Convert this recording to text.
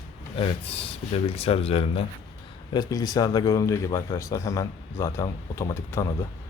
Evet, bir de bilgisayar üzerinden. Evet, bilgisayarda görüldüğü gibi arkadaşlar, hemen zaten otomatik tanıdı.